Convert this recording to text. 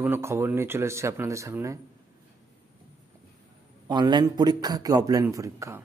কোনো খবর নিয়ে চলে এসেছি আপনাদের সামনে। অনলাইন পরীক্ষা কি অফলাইন পরীক্ষা?